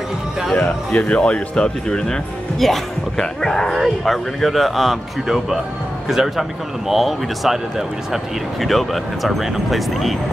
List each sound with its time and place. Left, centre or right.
0.6 s speech: left; by 10.1 s centre